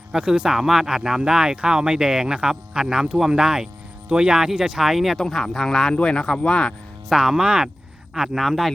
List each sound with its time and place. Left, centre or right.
0.1 s speech: right
0.5 s speech: centre
5.9 s speech: left
7.1 s speech: centre
8.1 s speech: centre